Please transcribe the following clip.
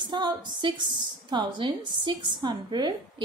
6,600.